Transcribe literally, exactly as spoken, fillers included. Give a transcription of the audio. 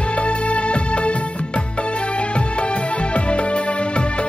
(no speech)